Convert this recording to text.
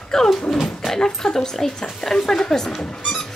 Go on, go and have cuddles later. Go and find a present.